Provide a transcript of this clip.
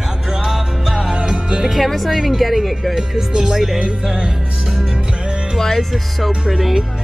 The camera's not even getting it good because the lighting. Why is this so pretty?